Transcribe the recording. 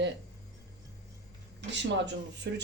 Diş macununu süreceğim.